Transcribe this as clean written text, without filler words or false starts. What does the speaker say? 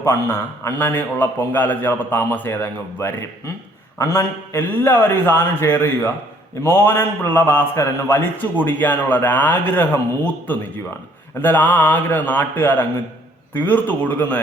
അണ്ണന് ഉള്ള പൊങ്കാല ചിലപ്പോൾ താമസിയാതെ അങ്ങ് വരും. അണ്ണൻ എല്ലാവരും ഈ സാധനം ഷെയർ ചെയ്യുക. മോഹനൻ പിള്ള ഭാസ്കരന് വലിച്ചു കുടിക്കാനുള്ള ഒരാഗ്രഹം മൂത്ത് നിൽക്കുകയാണ്. എന്തായാലും ആ ആഗ്രഹം നാട്ടുകാരങ്ങ് തീർത്തു കൊടുക്കുന്ന.